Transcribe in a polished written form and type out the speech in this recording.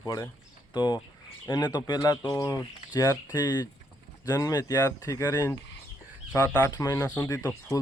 પડે. તો એને તો પહેલાં તો જ્યારથી જન્મે ત્યારથી કરીને 7-8 મહિના સુધી તો ફૂલ.